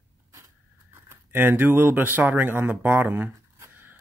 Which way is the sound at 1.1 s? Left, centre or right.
Right.